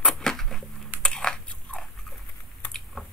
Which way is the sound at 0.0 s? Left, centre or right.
Centre.